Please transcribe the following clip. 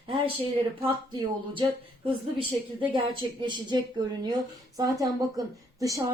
Her şeyleri pat diye olacak. Hızlı bir şekilde gerçekleşecek görünüyor. Zaten bakın dışarıda.